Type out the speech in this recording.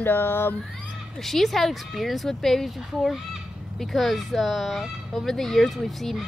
And she's had experience with babies before because over the years we've seen